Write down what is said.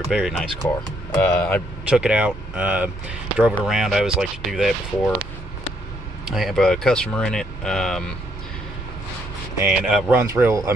Very nice car. I took it out, drove it around. I always like to do that before I have a customer in it, and runs real. I